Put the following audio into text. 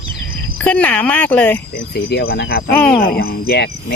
ขึ้นหนามากเลย เป็นสีเดียวกันนะครับตอนนี้เรายังแยกไม่